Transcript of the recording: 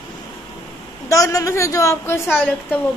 दोनों में से जो आपको आसान लगता है वो।